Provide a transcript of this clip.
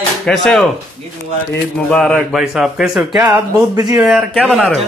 कैसे हो? ईद मुबारक भाई साहब, कैसे हो? क्या आज बहुत बिजी हो यार, क्या बना रहे हो?